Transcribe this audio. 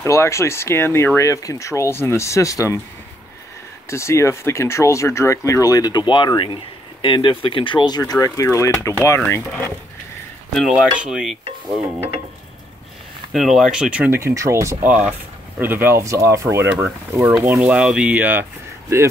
It'll actually scan the array of controls in the system to see if the controls are directly related to watering. And if the controls are directly related to watering, then it'll actually, whoa, then it'll actually turn the controls off, or the valves off or whatever, or it won't allow the, if